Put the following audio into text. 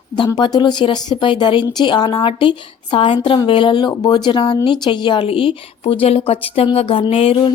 దంపతులు శిరస్సుపై ధరించి ఆనాటి సాయంత్రం వేళల్లో భోజనాన్ని చెయ్యాలి. ఈ పూజలో ఖచ్చితంగా గన్నేరు.